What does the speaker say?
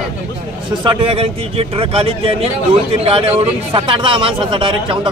सुसाट वेगाने ती जी ट्रक आली, त्यांनी 2-3 गाड्या ओढून 7-8-10 माणसाचा डायरेक्ट चौदा.